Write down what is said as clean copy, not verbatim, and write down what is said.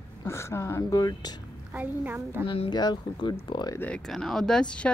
ښه، ګډ. علي نام ده. ننګیال خو ګډ بوی دی که نه؟ او دا.